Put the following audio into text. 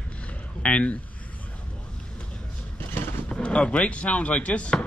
And a great sounds like this.